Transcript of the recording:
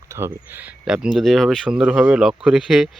হবে। আপনি যদি এভাবে সুন্দরভাবে লক্ষ্য রেখে।